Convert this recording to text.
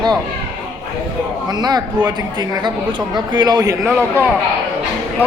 ก็ มันน่ากลัวจริง ๆ นะครับคุณผู้ชมครับคือเราเห็นแล้วเราก็ เรา